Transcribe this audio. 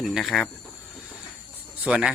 นะครับ ส่วนอา